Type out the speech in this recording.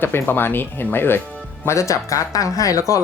จะเป็นประมาณนี้เห็นไหมเอ่ย มันจะจับการ์ดตั้งให้แล้วก็